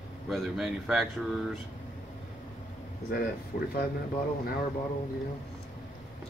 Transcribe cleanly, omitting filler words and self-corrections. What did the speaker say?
By their manufacturers. Is that a 45-minute bottle, an hour bottle, do you know?